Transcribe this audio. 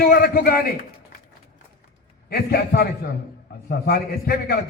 వరకు కానీ SK, sorry, SKB.